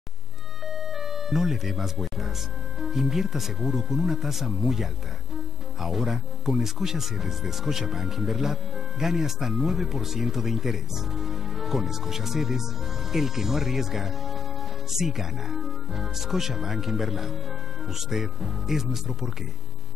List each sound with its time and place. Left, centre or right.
0.7 s music: centre
2.8 s speech: centre